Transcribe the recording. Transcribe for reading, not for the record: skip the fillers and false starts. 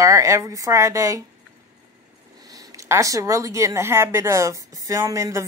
Every Friday. I should really get in the habit of filming the